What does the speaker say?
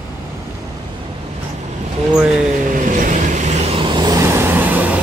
Wih.